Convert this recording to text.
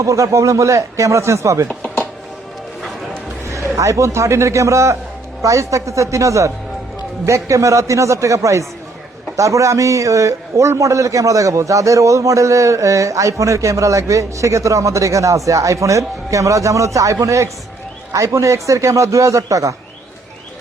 প্রকার প্রবলেম হলে camera change পাবেন। আইফোন 13-এর ক্যামেরা প্রাইস থাকতেছে 3000, ব্যাক ক্যামেরা 3000 টাকা প্রাইস। তারপরে আমি ওল্ড মডেলের ক্যামেরা দেখাবো। যাদের ওল্ড মডেলের আইফোনের ক্যামেরা লাগবে, সেক্ষেত্রে আমাদের এখানে আছে আইফোনের ক্যামেরা। যেমন হচ্ছে iPhone x, iPhone x এর ক্যামেরা 2000 টাকা।